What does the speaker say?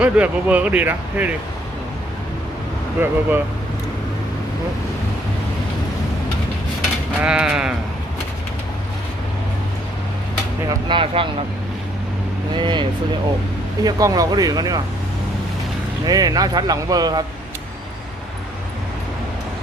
เฮ้ยดูแบบเบอร์ก็ดีนะเท่ดี ดูแบบเบอร์ นี่ครับหน้าช่างครับ นี่ซูเนโอะไอ้เหี้ยกล้องเราก็ดีเหมือนกันนี่หว่า นี่หน้าชัดหลังเบลอร์ครับ